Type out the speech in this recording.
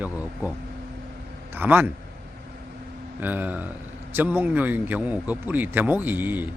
필요가 없고, 다만 접목묘인 경우 그 뿌리 대목이